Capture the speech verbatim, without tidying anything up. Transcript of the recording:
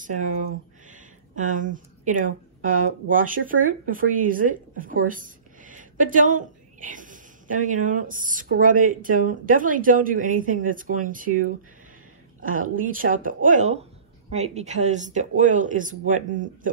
So, um, you know, uh, wash your fruit before you use it, of course, but don't, don't, you know, don't scrub it. Don't, definitely don't do anything that's going to uh, leach out the oil, right? Because the oil is what the